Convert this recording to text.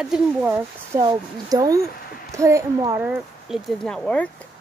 That didn't work, so don't put it in water. It does not work.